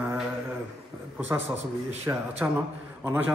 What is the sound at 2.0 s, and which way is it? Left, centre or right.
Speech, centre.